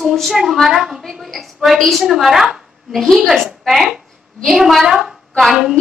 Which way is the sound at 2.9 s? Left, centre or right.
Centre.